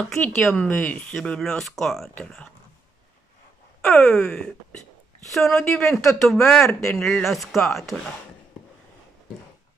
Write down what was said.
Chi ti ha messo nella scatola? Sono diventato verde nella scatola.